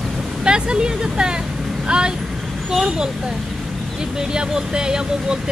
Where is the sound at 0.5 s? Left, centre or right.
Right.